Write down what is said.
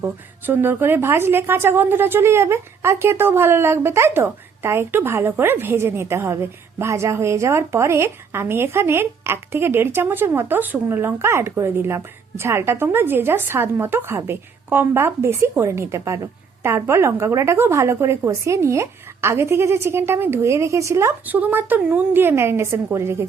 সুন্দর করে ভাজলে কাঁচা গন্ধটা চলে যাবে আর খেতেও ভালো লাগবে, তাই তো? তাই একটু ভালো করে ভেজে নিতে হবে। ভাজা হয়ে যাওয়ার পরে আমি এখানে 1 থেকে 1.5 চামচের মতো শুকনো লঙ্কা অ্যাড করে দিলাম। ঝালটা তোমরা যে যা স্বাদ মতো খাবে, কম বা বেশি করে নিতে পারো। তারপর লঙ্কা গুঁড়াটাকেও ভালো করে কষিয়ে নিয়ে আগে থেকে যে চিকেনটা আমি ধুয়ে রেখেছিলাম, শুধুমাত্র নুন দিয়ে ম্যারিনেশন করে রেখেছি।